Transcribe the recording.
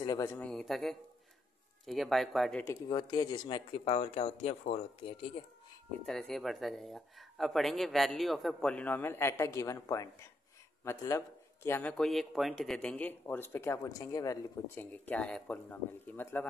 Syllabus में यहीं तक है, ठीक है। बाई क्वाड्रेटिक भी होती है जिसमें x की पावर क्या होती है, 4 होती है, ठीक है। इस तरह से ये बढ़ता जाएगा। अब पढ़ेंगे value of a polynomial at a given point, मतलब कि हमें कोई एक पॉइंट दे देंगे और उस पर क्या पूछेंगे, वैल्यू पूछेंगे क्या है पॉलिनोमियल की। मतलब।